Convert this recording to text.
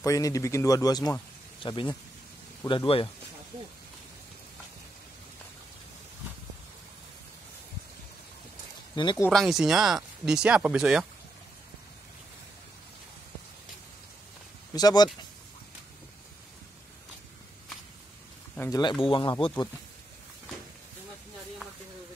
Oh, ini dibikin dua-dua semua cabenya. Udah dua ya? Satu. Ini kurang isinya, di siapa besok ya? Bisa buat yang jelek buang lah, Put.